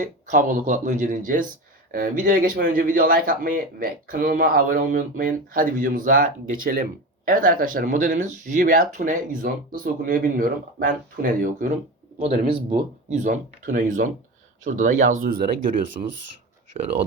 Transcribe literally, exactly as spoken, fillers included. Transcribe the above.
Kablolu kulaklığı inceleyeceğiz. Ee, videoya geçmeden önce video like atmayı ve kanalıma abone olmayı unutmayın. Hadi videomuza geçelim. Evet arkadaşlar, modelimiz J B L Tune yüz on. Nasıl okunuyor bilmiyorum. Ben Tune diye okuyorum. Modelimiz bu. yüz on. Tune yüz on. Şurada da yazdığı üzere görüyorsunuz. Şöyle.